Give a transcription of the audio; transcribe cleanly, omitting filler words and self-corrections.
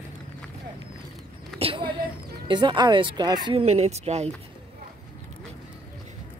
It's not hours, a few minutes drive.